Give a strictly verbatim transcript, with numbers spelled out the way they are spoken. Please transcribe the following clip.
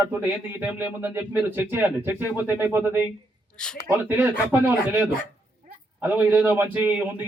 ఏంది ఈ టైంలో ఏముందని చెప్పి మీరు చెక్ చేయాలి. చెక్ చేయకపోతే ఏమైపోతుంది? వాళ్ళు తెలియదు, తప్పని వాళ్ళు తెలియదు. అదో ఇదేదో మంచి ఉంది.